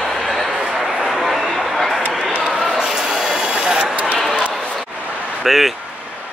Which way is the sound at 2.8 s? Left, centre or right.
Centre.